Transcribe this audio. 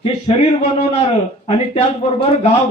हे शरीर बनवणारं आणि त्याचबरोबर गाव.